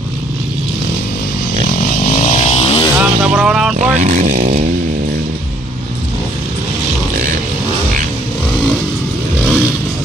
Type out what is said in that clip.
Sa Buraonaon Port.